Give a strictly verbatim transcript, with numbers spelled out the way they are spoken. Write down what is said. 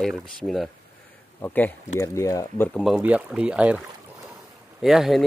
Air, bismillah. Oke, biar dia berkembang biak di air. Ya, ini.